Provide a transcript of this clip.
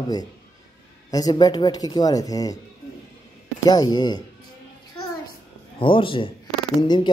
पे ऐसे बैठ बैठ के क्यों आ रहे थे? क्या ये हॉर्स? हिंदी में क्या?